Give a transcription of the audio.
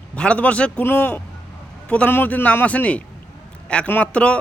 ভারতবর্ষের কোনো প্রধানমন্ত্রীর নাম আসেনি, একমাত্র।